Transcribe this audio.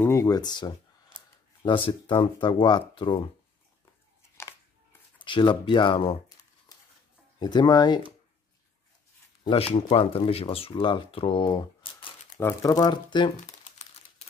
Niguez, la 74 ce l'abbiamo Hetemaj, la 50 invece va sull'altra parte.